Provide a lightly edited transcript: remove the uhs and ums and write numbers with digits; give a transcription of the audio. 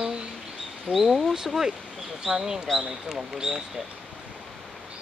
おお、すごい。そうそう、3人でいつもぐるんして。